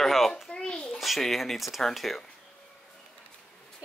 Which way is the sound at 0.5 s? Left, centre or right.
Centre.